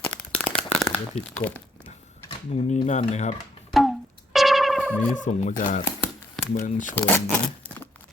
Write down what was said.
จะผิดกฎ นู่นนี่นั่นนะครับ นี้ส่งมาจาก เมืองชนนะ